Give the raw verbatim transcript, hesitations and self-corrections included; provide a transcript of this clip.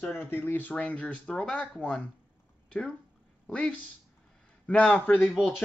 Starting with the Leafs Rangers throwback. One, two, Leafs. Now for the Volchenkov.